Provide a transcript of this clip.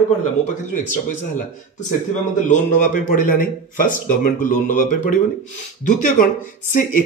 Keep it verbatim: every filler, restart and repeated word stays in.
କ'ଣ ହେଲା? ମୋ ପାଖରେ ଯୋଉ ଏକ୍ସଟ୍ରା ପଇସା ହେଲା, ତ ସେଥିପାଇଁ ମୋତେ ଲୋନ୍ ନେବା ପାଇଁ ପଡ଼ିଲାନି। ଫାର୍ଷ୍ଟ, ଗଭର୍ଣ୍ଣମେଣ୍ଟକୁ ଲୋନ୍ ନେବା ପାଇଁ ପଡ଼ିବନି। ଦ୍ୱିତୀୟ କ'ଣ ସେ?